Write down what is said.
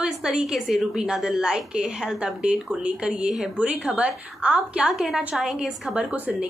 तो इस तरीके से रुबीना दिलैक के हेल्थ अपडेट को लेकर ये है बुरी खबर। आप क्या कहना चाहेंगे इस खबर को सुनने?